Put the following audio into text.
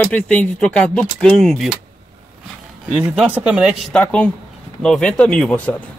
Pretende trocar do câmbio. Beleza? Então essa caminhonete está com 90 mil, moçada.